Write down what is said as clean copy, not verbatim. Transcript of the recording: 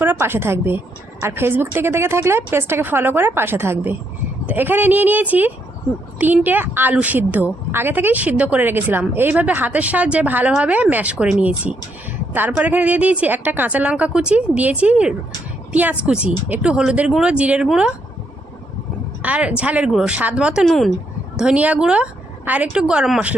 করে পাশে থাকবে। আর ফেসবুক থেকে দেখে থাকলে পেজটাকে ফলো করে পাশে থাকবে। তো এখানে নিয়ে নিয়েছি 3টে আলু সিদ্ধ, আগে থেকেই সিদ্ধ করে রেখেছিলাম। এইভাবে হাতের সাহায্যে ভালোভাবে ম্যাশ করে নিয়েছি। তারপর এখানে দিয়ে দিয়েছি একটা কাঁচা লঙ্কা কুচি, দিয়েছি পেঁয়াজ কুচি, একটু হলুদের গুঁড়ো, জিরের গুঁড়ো আর ঝালের গুঁড়ো, স্বাদ মতো নুন, ধনিয়া গুঁড়ো আর একটু গরম মশলা।